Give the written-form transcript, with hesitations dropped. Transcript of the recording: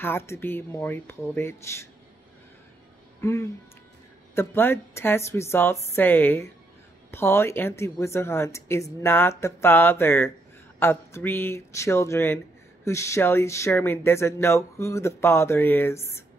Have to be Maury Povich. The blood test results say Paul Anthony Whisenhunt is not the father of three children who Shelly Sherman doesn't know who the father is.